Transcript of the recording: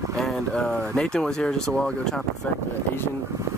And Nathan was here just a while ago trying to perfect the Asian.